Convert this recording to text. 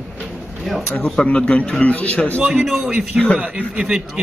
I hope I'm not going to lose chess. Well, you know, if you if it.